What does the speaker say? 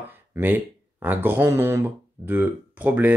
Mais un grand nombre de problèmes.